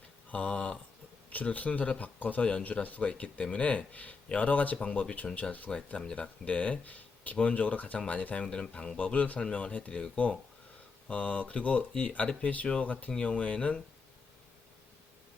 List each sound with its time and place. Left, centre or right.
0.3 s a sound: left
1.3 s a man's voice: left
8.4 s speech: centre
9.0 s a man's voice: left